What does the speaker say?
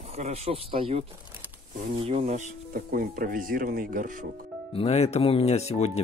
Хорошо встает в нее наш такой импровизированный горшок. На этом у меня сегодня.